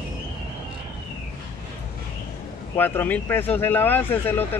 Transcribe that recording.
4,000 pesos en la base, ese lote.